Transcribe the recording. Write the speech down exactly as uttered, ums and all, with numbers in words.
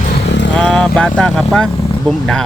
Ah, bata ka pa. Bum, na,